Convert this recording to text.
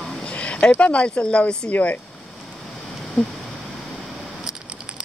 Elle est pas mal celle-là aussi, ouais.